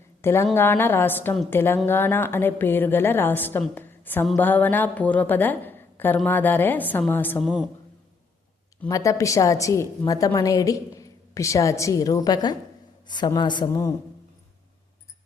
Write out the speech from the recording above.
తెలంగాణ రాష్ట్రం, తెలంగాణ అనే పేరు గల రాష్ట్రం. సంభావన పూర్వపద కర్మధారయ సమాసము. మత పిశాచి, మతమనేడి పిశాచి రూపక సమాసము.